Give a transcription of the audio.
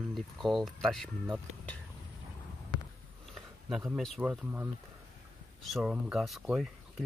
Leaf called touch me not. Nagamese para tu moikhan sorom ghas koi.